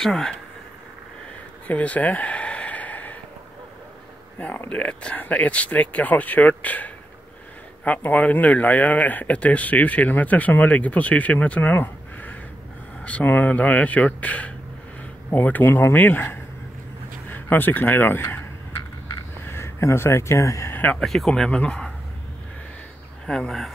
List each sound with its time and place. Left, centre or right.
0.0 s speech: centre
1.7 s a sound: centre
4.4 s speech: centre
18.8 s a sound: left
19.4 s speech: left
20.7 s a sound: left
21.0 s speech: centre
21.3 s speech: centre
23.2 s speech: centre